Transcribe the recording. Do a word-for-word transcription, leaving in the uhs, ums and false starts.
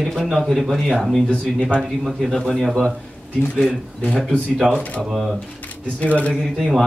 पनि नखेले पनि हामीले जसरी नेपाली टिममा खेल्दा पनि अब तिन player they have to sit out। अब त्यसले गर्दाखेरि चाहिँ उहाँ।